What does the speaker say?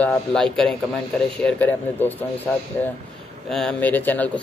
आप लाइक करें, कमेंट करें, शेयर करें अपने दोस्तों के साथ। मेरे चैनल को।